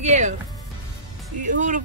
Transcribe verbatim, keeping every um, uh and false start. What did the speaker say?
Yeah. Who the